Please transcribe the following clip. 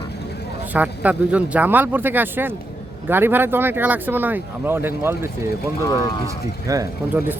60টা। দুজন জামালপুর থেকে আসছেন। গাড়ি ভাড়ায় তো অনেক টাকা লাগছে মনে হয়। আমরা অনেক মাল বেশি পঞ্চগড় ডিস্ট্রিক্ট। হ্যাঁ। পঞ্চগড়।